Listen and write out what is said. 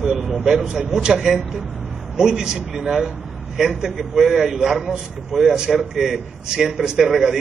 De los bomberos hay mucha gente muy disciplinada, gente que puede ayudarnos, que puede hacer que siempre esté regadito.